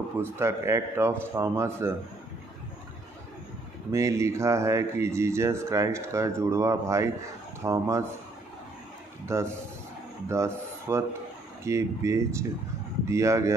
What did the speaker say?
पुस्तक act of Thomas में लिखा है कि जीसस क्राइस्ट का जुड़वा भाई थॉमस दासत्व के बेच दिया गया।